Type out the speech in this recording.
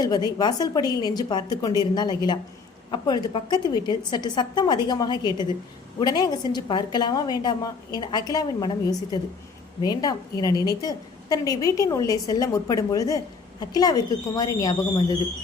செல்வதை வாசல்படியில் நின்று பார்த்து கொண்டிருந்தாள் அகிலா. அப்பொழுது பக்கத்து வீட்டில் சற்று சத்தம் அதிகமாக கேட்டது. உடனே அங்கு சென்று பார்க்கலாமா வேண்டாமா என அகிலாவின் மனம் யோசித்தது. வேண்டாம் என நினைத்து தன்னுடைய வீட்டின் உள்ளே செல்ல முற்படும் பொழுது அகிலாவிற்கு குமாரி ஞாபகம் வந்தது.